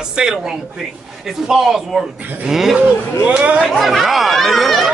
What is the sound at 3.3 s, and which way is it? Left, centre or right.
Speech, right.